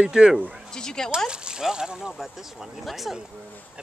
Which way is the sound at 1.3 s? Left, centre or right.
Centre.